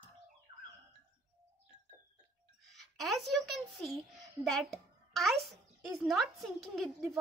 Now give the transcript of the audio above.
As you can see that ice is not sinking in the